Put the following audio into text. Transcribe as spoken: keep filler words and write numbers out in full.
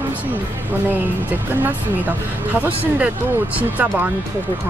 삼십육 분에 이제 끝났습니다. 다섯 시인데도 진짜 많이 보고 간.